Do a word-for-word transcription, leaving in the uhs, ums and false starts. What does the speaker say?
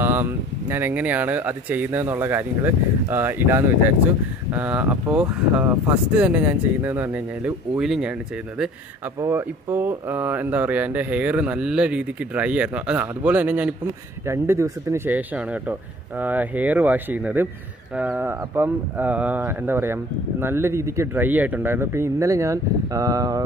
ഞാൻ എങ്ങനെയാണ് അത് ചെയ്യുന്നതെന്നുള്ള കാര്യങ്ങൾ ഇടാമെന്ന് വിചാരിച്ചു. അപ്പോൾ ഫസ്റ്റ് തന്നെ ഞാൻ ചെയ്യുന്നതെന്ന് പറഞ്ഞു കഴിഞ്ഞാൽ ഓയിലിംഗ് ആണ് ചെയ്യുന്നത്. അപ്പോൾ ഇപ്പോൾ എന്താ പറയുക, എന്റെ ഹെയർ നല്ല രീതിക്ക് ഡ്രൈ ആയിരുന്നു. അത് അതുപോലെ തന്നെ ഞാനിപ്പം രണ്ട് ദിവസത്തിന് ശേഷമാണ് കേട്ടോ ഹെയർ വാഷ് ചെയ്യുന്നത്. അപ്പം എന്താ പറയുക, നല്ല രീതിക്ക് ഡ്രൈ ആയിട്ടുണ്ടായിരുന്നു. പിന്നെ ഇന്നലെ ഞാൻ